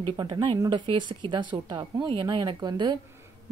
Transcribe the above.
இப்படி பண்ணுறேன்னா என்னோடய ஃபேஸுக்கு இதான் சூட் ஆகும். ஏன்னா எனக்கு வந்து